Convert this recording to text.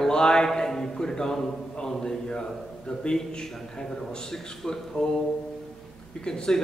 Light and you put it on the beach and have it on a 6-foot pole. You can see.